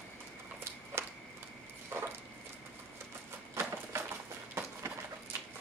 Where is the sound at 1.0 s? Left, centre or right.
Right.